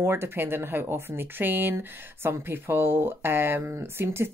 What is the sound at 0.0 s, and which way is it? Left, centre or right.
Speech, right.